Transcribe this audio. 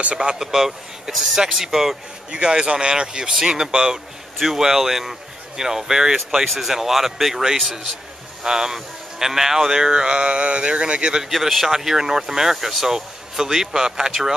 About the boat. It's a sexy boat. You guys on Anrky have seen the boat do well in, you know, various places and a lot of big races. And now they're going to give it a shot here in North America. So Philippe Paturel,